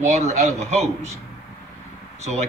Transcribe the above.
Water out of the hose. So like